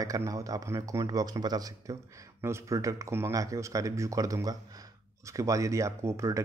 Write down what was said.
करना हो तो आप हमें कमेंट बॉक्स में बता सकते हो, मैं उस प्रोडक्ट को मंगा के उसका रिव्यू कर दूंगा। उसके बाद यदि आपको वो प्रोडक्ट।